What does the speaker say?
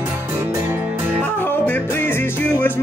I hope it pleases you as